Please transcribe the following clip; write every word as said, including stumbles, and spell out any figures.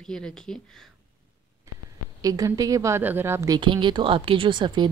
रखिए। एक घंटे के बाद अगर आप देखेंगे तो आपके जो सफ़ेद।